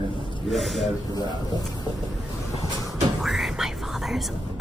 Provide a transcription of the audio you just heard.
Yep, that is for that. We're in my father's.